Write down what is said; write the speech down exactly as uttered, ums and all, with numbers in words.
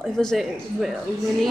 It was a